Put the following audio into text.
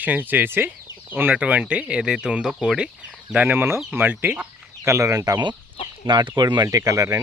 చేసి ఉన్నటువంటి ఏదైతే ఉందో కోడి, దాన్ని మనం మల్టీ కలర్ అంటాము. నాటుకోడి మల్టీ కలర్ అని.